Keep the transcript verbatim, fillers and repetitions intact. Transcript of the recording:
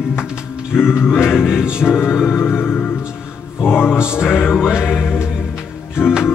To any church, form a stairway to.